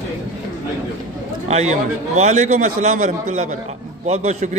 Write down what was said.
आइए। वालेकुम अस्सलाम वरहमतुल्लाह। बहुत बहुत शुक्रिया।